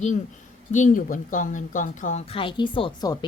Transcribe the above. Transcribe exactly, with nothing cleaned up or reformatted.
ยิ่งยิ่งอยู่บนกองเงินกองทองใครที่โสดโสดไป